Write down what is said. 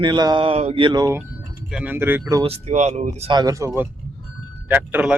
पुण्याला गेलो, त्यानंतर इकडं वस्तीवर आलो ते सागर सोबत ट्रॅक्टरला.